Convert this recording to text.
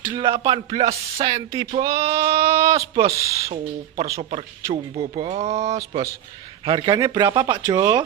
18 cm bos, bos, super super jumbo bos, bos. Harganya berapa Pak Jo?